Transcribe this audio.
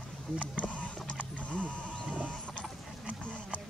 Video.